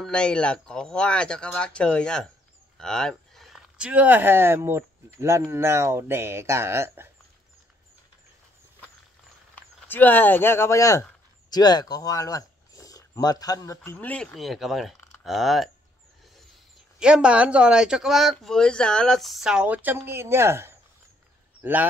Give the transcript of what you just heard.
Hôm nay là có hoa cho các bác chơi nhá. Đấy. Chưa hề một lần nào đẻ cả. Chưa hề nhá các bác nhá. Chưa hề có hoa luôn. Mà thân nó tím lịm này các bác này. Đấy. Em bán giò này cho các bác với giá là 600.000 nhá. Lá.